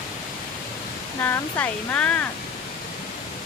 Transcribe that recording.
น้ำใสมาก